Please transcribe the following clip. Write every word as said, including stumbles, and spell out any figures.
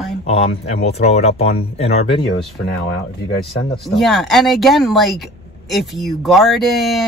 Um, and we'll throw it up on in our videos for now out if you guys send us stuff. Yeah, and again, like if you garden.